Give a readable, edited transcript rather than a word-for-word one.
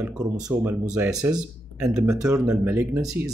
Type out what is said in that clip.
Chromosomal mosaicism and maternal malignancy.